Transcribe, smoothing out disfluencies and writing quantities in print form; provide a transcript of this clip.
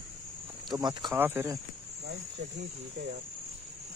तो मत खा फिर। भाई चटनी ठीक है यार।